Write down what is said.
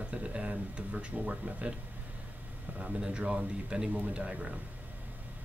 Method and the virtual work method, and then draw on the bending moment diagram.